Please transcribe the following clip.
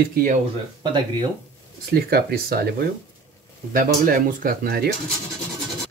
Сливки я уже подогрел, слегка присаливаю, добавляю мускатный орех.